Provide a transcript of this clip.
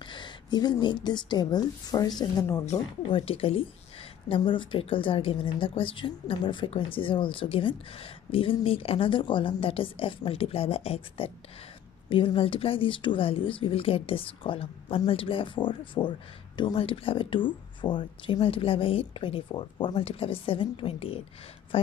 We will make this table first in the notebook vertically. Number of prickles are given in the question. Number of frequencies are also given. We will make another column, that is F multiplied by X, that we will multiply these two values, we will get this column. 1 multiplied by 4, 4. 2 multiplied by 2, 4. 3 multiplied by 8, 24. 4 multiplied by 7, 28. 5